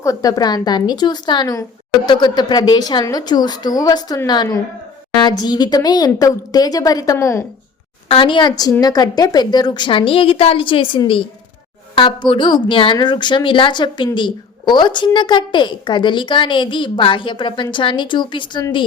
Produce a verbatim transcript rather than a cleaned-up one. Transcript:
కొత్త ప్రాంతాన్ని చూస్తాను. కొత్త కొత్త ప్రదేశాలను చూస్తూ వస్తున్నాను. నా జీవితమే ఎంత ఉత్తేజభరితమో అని ఆ చిన్న కట్టె పెద్ద వృక్షాన్ని ఎగతాళి చేసింది. అప్పుడు జ్ఞానవృక్షం ఇలా చెప్పింది, ఓ చిన్న కట్టె, కదలిక అనేది బాహ్య ప్రపంచాన్ని చూపిస్తుంది.